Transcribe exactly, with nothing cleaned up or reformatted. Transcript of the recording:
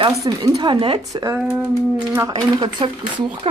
Erst im Internet ähm, nach einem Rezept gesucht.